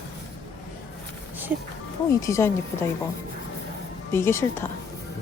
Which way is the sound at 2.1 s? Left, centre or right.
Centre.